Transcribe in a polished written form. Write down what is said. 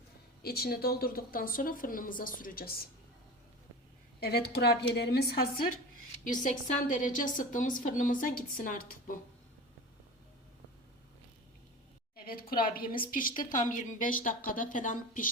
İçini doldurduktan sonra fırınımıza süreceğiz. Evet, kurabiyelerimiz hazır. 180 derece ısıttığımız fırınımıza gitsin artık bu. Evet, kurabiyemiz pişti. Tam 25 dakikada falan pişti.